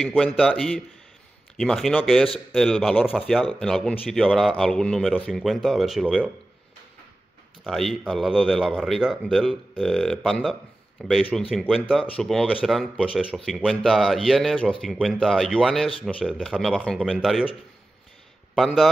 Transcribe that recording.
50 y imagino que es el valor facial. En algún sitio habrá algún número 50, a ver si lo veo. Ahí, al lado de la barriga del panda. Veis un 50, supongo que serán, pues eso, 50 yenes o 50 yuanes, no sé, dejadme abajo en comentarios. Panda.